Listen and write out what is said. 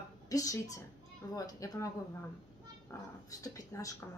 Пишите, вот, я помогу вам вступить в нашу команду.